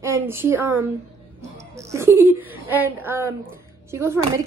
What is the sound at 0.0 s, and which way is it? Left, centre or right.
A woman's voice, centre.